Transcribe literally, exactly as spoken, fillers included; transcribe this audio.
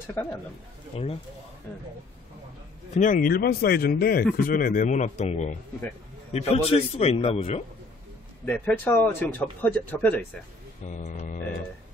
체감이 안 납니다. 원래? 그냥 일반 사이즈인데 그 전에 네모났던 거. 네. 이 펼칠 수가 있나 보죠? 네, 펼쳐 지금 접혀져, 접혀져 있어요. 아... 네.